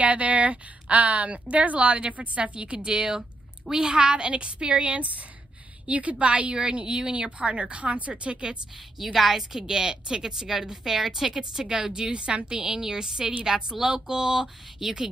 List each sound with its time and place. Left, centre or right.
0.0 s a woman's voice: right
8.9 s a woman's voice: centre
9.4 s a woman's voice: centre